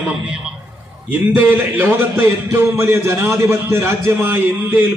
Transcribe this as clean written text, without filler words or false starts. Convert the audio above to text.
ഇന്ത്യയിലെ ലോകത്തെ ഏറ്റവും വലിയ ജനാധിപത്യ രാജ്യമായ ഇന്ത്യയിൽ.